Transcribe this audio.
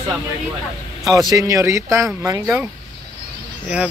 Oh, Senorita mango. You have.